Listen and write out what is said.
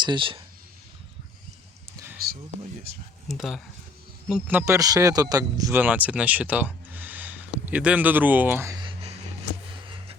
Все одно є. Да. Ну, на перше то так 12 насчитав. Ідемо до другого.